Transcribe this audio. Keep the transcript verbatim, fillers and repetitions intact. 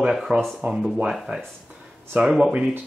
Our cross on the white base. So what we need to